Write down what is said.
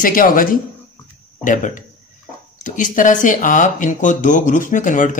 से क्या होगा जी, डेबिट। तो इस तरह से आप इनको दो ग्रुप्स में कन्वर्ट।